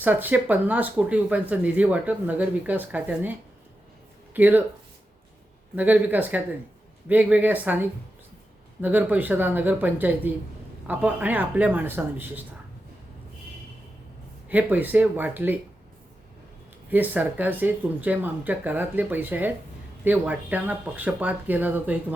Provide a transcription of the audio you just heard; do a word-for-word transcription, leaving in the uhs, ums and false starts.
सातशे पन्नास कोटी रुपयांचं निधी वाटप नगरविकास खात्याने केलं. नगरविकास खात्याने वेगवेगळ्या स्थानिक नगरपरिषदा, नगरपंचायती आप आणि आपल्या माणसांना विशेषतः हे पैसे वाटले. हे सरकारचे, तुमच्या आमच्या करातले पैसे आहेत, ते वाटताना पक्षपात केला जातो हे तुम्हाला.